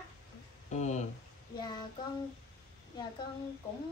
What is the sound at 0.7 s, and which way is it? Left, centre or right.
Speech, left.